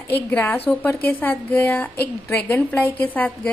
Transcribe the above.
एक grass hopper के साथ गया, एक ड्रैगन फ्लाई के साथ गया।